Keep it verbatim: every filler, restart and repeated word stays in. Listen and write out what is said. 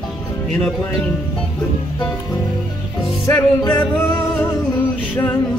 In a plane, settled revolutions.